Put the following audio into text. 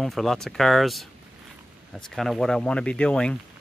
For lots of cars. That's kind of what I want to be doing.